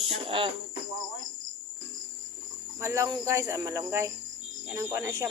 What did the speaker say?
Malunggay, ah, malunggay. Kanang kuan na siya.